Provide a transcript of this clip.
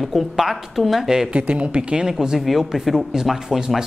Compacto, né? Porque tem mão pequena, inclusive eu prefiro smartphones mais